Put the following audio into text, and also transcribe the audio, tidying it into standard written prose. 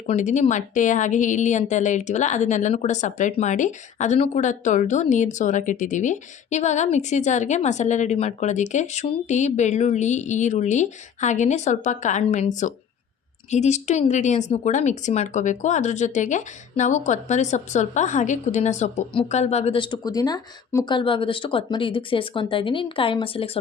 ಇಟ್ಕೊಂಡಿದ್ದೀನಿ. ಮೊಟ್ಟೆ ಹಾಗೆ ಇಲ್ಲಿ ಅಂತೆಲ್ಲ ಹೇಳ್ತೀವಲ್ಲ, ಅದನ್ನೆಲ್ಲನೂ ಕೂಡ ಸಪ್ರೇಟ್ ಮಾಡಿ ಅದನ್ನು ಕೂಡ ತೊಳೆದು ನೀರು ಸೋರಕ್ಕೆ ಇಟ್ಟಿದ್ದೀವಿ. ಇವಾಗ ಮಿಕ್ಸಿ ಜಾರ್ಗೆ ಮಸಾಲೆ ರೆಡಿ ಮಾಡ್ಕೊಳ್ಳೋದಕ್ಕೆ ಶುಂಠಿ, ಬೆಳ್ಳುಳ್ಳಿ, ಈರುಳ್ಳಿ, ಹಾಗೆಯೇ ಸ್ವಲ್ಪ ಕಾಳುಮೆಣಸು, ಇದಿಷ್ಟು ಇಂಗ್ರೀಡಿಯೆಂಟ್ಸ್ನು ಕೂಡ ಮಿಕ್ಸಿ ಮಾಡ್ಕೋಬೇಕು. ಅದ್ರ ಜೊತೆಗೆ ನಾವು ಕೊತ್ತಂಬರಿ ಸೊಪ್ಪು ಸ್ವಲ್ಪ, ಹಾಗೆ ಪುದೀನ ಸೊಪ್ಪು ಮುಕ್ಕಾಲು ಭಾಗದಷ್ಟು ಪುದೀನ, ಮುಕ್ಕಾಲು ಭಾಗದಷ್ಟು ಕೊತ್ತಂಬರಿ ಇದಕ್ಕೆ ಸೇರಿಸ್ಕೊತಾ ಇದ್ದೀನಿ. ಇನ್ನು ಕಾಯಿ ಮಸಾಲೆಗೆ ಸ್ವಲ್ಪ.